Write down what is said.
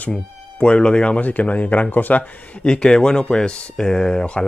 un pueblo, digamos, y que no hay gran cosa y que, bueno, pues ojalá.